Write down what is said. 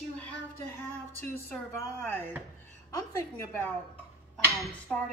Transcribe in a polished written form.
You have to have to survive. I'm thinking about starting.